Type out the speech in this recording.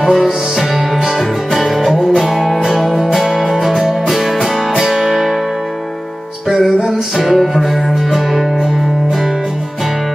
Never seems to get old. It's better than silver and gold.